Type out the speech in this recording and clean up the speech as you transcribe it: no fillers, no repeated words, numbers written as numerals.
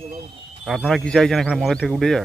আপনারা কি চাইছেন এখানে মদের থেকে উঠে যাক?